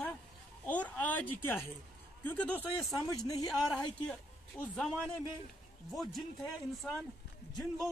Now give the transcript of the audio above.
और आज क्या है, क्योंकि दोस्तों ये समझ नहीं आ रहा है कि उस जमाने में वो जिन थे इंसान, जिन लोग।